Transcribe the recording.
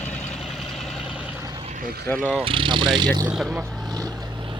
તો ચલો, આપણે આવી ગયા ખેતરમાં.